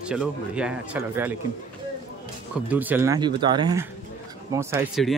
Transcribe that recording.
चलो बढ़िया है, अच्छा लग रहा है, लेकिन खूब दूर चलना है जी बता रहे हैं। बहुत सारी सीढ़ियाँ।